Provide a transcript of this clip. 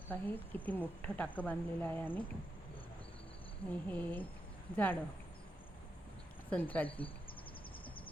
हे किती मोठं टाकं बांधलेलं आहे आम्ही. आणि हे झाडं संत्र्याची.